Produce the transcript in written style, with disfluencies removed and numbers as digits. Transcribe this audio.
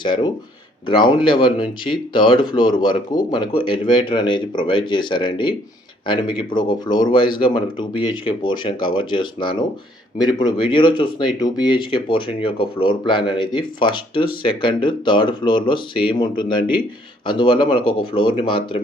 చేశారు. Ground level నుంచి third floor వరకు మనకు ఎలివేటర్ అనేది ప్రొవైడ్ చేశారండి. అండ్ మీకు ఇప్పుడు ఒక ఫ్లోర్ వైజ్గా మనకు 2 BHK portion cover చేస్తున్నాను. మీరు ఇప్పుడు వీడియోలో చూస్తున్న ఈ 2 BHK portion యొక్క ఫ్లోర్ ప్లాన్ అనేది first, second, third ఫ్లోర్లో సేమ్ ఉంటుందండి. అందువల్ల మనకు ఒక ఫ్లోర్ని మాత్రమే.